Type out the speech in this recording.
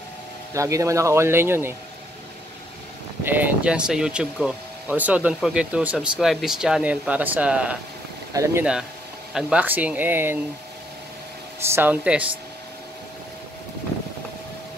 Lagi naman naka-online yun eh. And dyan sa YouTube ko. Also, don't forget to subscribe this channel para sa, alam nyo na, unboxing and sound test.